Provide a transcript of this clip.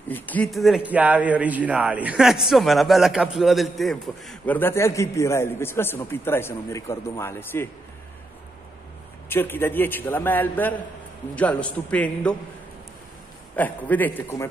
Il kit delle chiavi originali. Insomma, è una bella capsula del tempo. Guardate anche i Pirelli, questi qua sono P3 se non mi ricordo male, sì. Cerchi da 10 della Melber, un giallo stupendo. Ecco, vedete come